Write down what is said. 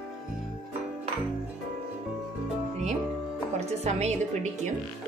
ഇനിയും കുറച്ച് സമയം ഇത് പിടിക്കും.